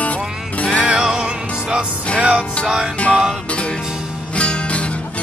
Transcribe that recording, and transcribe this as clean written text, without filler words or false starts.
Und wer uns das Herz einmal bricht.